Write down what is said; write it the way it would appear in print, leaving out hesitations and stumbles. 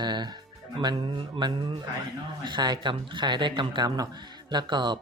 มันคายได้กำๆ เนาะ แล้วก็